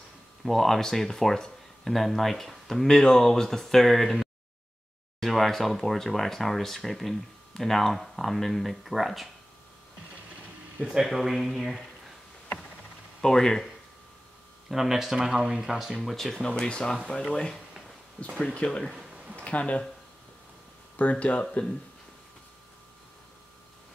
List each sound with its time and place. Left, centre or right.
0.4 s speech: centre
5.2 s speech: centre
11.0 s speech: centre
13.2 s speech: centre
14.7 s speech: centre
15.1 s speech: centre
16.0 s speech: centre
16.4 s speech: centre
20.9 s speech: left